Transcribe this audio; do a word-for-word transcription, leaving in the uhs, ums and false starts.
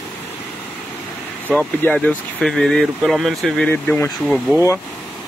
Só pedir a Deus que fevereiro, pelo menos fevereiro, dê uma chuva boa.